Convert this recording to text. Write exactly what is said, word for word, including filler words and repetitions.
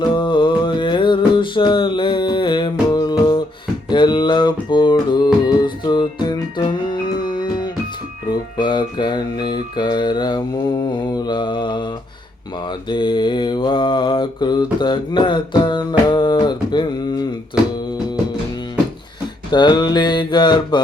యెరూషలేములో ఎల్లప్పుడూ స్తుతింతున్. కృప కనికరముల మా దేవా కృతజ్ఞతనర్పింతు. తల్లి గర్భ.